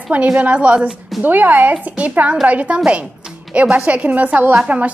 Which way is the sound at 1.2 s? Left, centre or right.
Right.